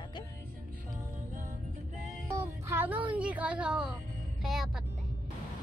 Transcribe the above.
바로 가서 배 아팠대.